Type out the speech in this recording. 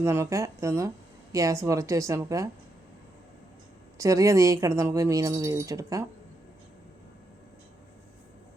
നമുക്ക് ഇതൊന്ന് ഗ്യാസ് കുറച്ച് വെച്ച് നമുക്ക് ചെറിയ തീ കിടന്ന് നമുക്ക് മീനൊന്ന് വേവിച്ചെടുക്കാം.